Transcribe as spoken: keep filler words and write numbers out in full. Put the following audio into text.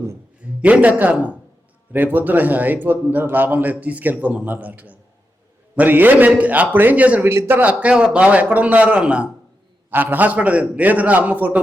ఏంటి అక్క అన్న, రేపొద్దున అయిపోతుందా, లాభం లేదు, తీసుకెళ్ళిపోమన్నారు డాక్టర్ గారు. మరి ఏ మెరిక అప్పుడు ఏం చేశారు వీళ్ళిద్దరు, అక్క బావ ఎక్కడున్నారు అన్న, అక్కడ హాస్పిటల్ లేదురా అమ్మ ఫోటో.